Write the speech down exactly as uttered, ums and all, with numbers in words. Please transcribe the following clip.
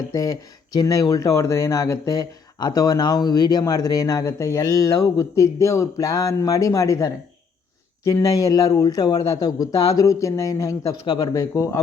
ಚಿನ್ನಯ್ಯ ಉಲ್ಟಾ ಹೊಡೆದ್ರೆ ಏನಾಗುತ್ತೆ, ಅಥವಾ ನಾವು ವೀಡಿಯೋ ಮಾಡಿದ್ರೆ ಏನಾಗುತ್ತೆ, ಎಲ್ಲವೂ ಗೊತ್ತಿದ್ದೇ ಅವ್ರು ಪ್ಲ್ಯಾನ್ ಮಾಡಿ ಮಾಡಿದ್ದಾರೆ. ಚಿನ್ನಯ್ಯ ಎಲ್ಲರೂ ಉಲ್ಟಾ ಹೊಡೆದ ಅಥವಾ ಗೊತ್ತಾದರೂ ಚಿನ್ನಯ್ಯನ ಹೆಂಗೆ ತಪ್ಸ್ಕೊಬರ್ಬೇಕು.